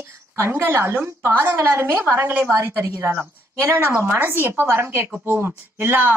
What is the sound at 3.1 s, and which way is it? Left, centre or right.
Speech, right.